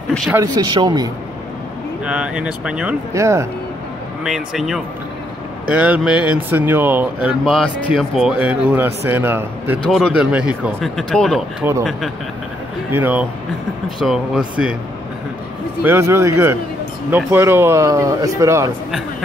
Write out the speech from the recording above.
How do you say show me? En español, Yeah. me enseñó. Él me enseñó el más tiempo en una cena de todo del México. Todo, todo. So we'll see. But it was really good. No puedo esperar.